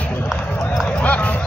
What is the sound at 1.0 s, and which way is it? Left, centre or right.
Clip-clop, left.